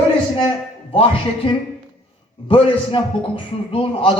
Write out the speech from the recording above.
Böylesine vahşetin, böylesine hukuksuzluğun.